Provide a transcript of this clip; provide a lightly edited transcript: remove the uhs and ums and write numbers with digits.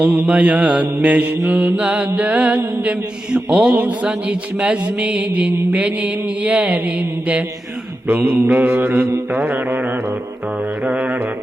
Olmayan Mecnun'a döndüm. Olsan içmez miydin benim yerimde?